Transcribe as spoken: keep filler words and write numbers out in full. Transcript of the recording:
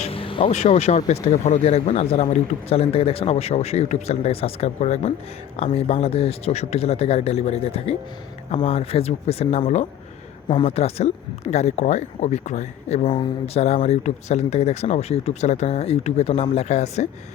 অবশ্যই অবশ্যই আমার পেজটাকে ফলো দিয়ে রাখবেন। আর যারা আমার ইউটিউব চ্যানেল থেকে দেখছেন, অবশ্যই অবশ্যই ইউটিউব চ্যানেলটাকে সাবস্ক্রাইব করে রাখবেন। আমি বাংলাদেশ চৌষট্টি জেলাতে গাড়ি ডেলিভারি দিয়ে থাকি। আমার ফেসবুক পেজের নাম হলো মোহাম্মদ রাসেল গাড়ি ক্রয় ও বিক্রয়। এবং যারা আমার ইউটিউব চ্যানেল থেকে দেখছেন, অবশ্যই ইউটিউব চ্যানেল ইউটিউবে তো নাম লেখাই আছে।